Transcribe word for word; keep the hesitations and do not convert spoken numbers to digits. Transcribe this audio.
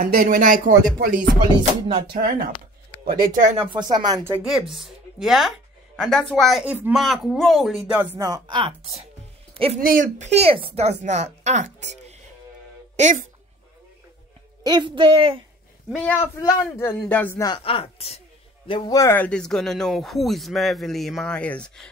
And then when I called the police, police did not turn up. But they turned up for Samantha Gibbs. Yeah? And that's why if Mark Rowley does not act, if Neil Pierce does not act, if, if the Mayor of London does not act, the world is gonna know who is Mervelee Myers.